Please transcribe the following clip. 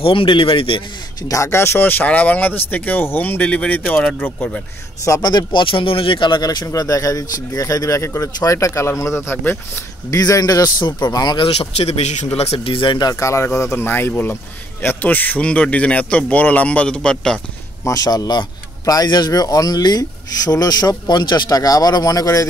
Home ডেলিভারিতে ঢাকা সহ সারা বাংলাদেশ থেকেও হোম ডেলিভারিতে অর্ডার ড্রপ করবেন। সো আপনাদের পছন্দ অনুযায়ী কালার কালেকশনগুলো দেখাই দিচ্ছি, দেখাই দেবে এক এক করে। 6টা কালার মূলত থাকবে। ডিজাইনটা জাস্ট সুপার, আমার কাছে সবচেয়ে বেশি সুন্দর লাগছে ডিজাইনটা। আর কালারের কথা তো নাই বললাম, এত সুন্দর ডিজাইন, এত বড় লম্বা দুপাট্টা, মাশাআল্লাহ। প্রাইস আসবে অনলি 1650 টাকা। আবারও মনে করে।